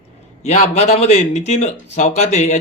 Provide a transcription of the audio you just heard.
या अपघातामध्ये नितीन सावकाते.